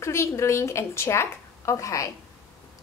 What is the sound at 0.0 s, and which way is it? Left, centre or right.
A woman's voice, left.